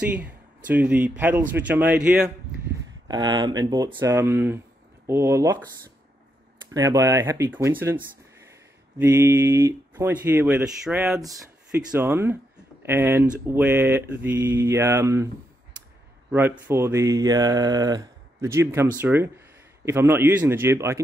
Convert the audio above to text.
To the paddles which I made here, and bought some oarlocks. Now, by a happy coincidence, the point here where the shrouds fix on and where the rope for the jib comes through, if I'm not using the jib, I can